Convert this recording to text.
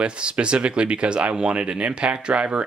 Specifically because I wanted an impact driver.